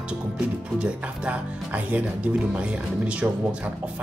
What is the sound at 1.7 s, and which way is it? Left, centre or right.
Speech, right.